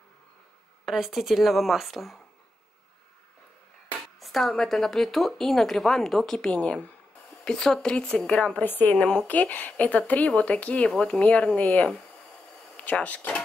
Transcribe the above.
растительного масла. Ставим это на плиту и нагреваем до кипения. 530 грамм просеянной муки, это 3 вот такие вот мерные чашки.